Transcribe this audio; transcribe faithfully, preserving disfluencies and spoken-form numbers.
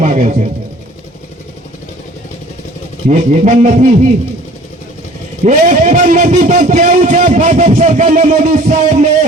માંગે છે? એક પણ નથી, એક પણ નથી. તો કેવું છે ભાજપ સરકારને, મોદી સાહેબને?